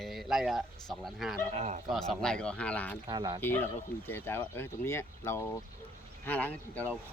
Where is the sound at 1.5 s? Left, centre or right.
Right.